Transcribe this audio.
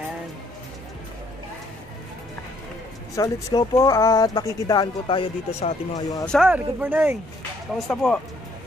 Ayan. So let's go po at makikidaan po tayo dito sa ating mga yung. Sir, good morning! Kamusta po?